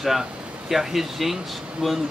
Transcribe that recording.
Que é a regente do ano.